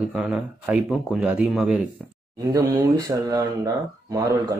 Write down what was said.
அதுக்கான ஹைப்பும் கொஞ்சம் அதிகமாகவே இருக்குது. இந்த மூவிஸ் எல்லாம் தான் மார்வல்.